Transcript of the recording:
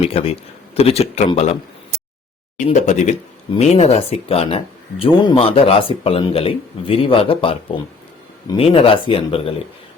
மிகவே. திருச்சிற்றம்பலம். இந்த பதிவில் மீன ராசிக்கான ஜூன் மாத ராசி பலன்களை விரிவாக பார்ப்போம். மீன ராசி அன்பர்களே,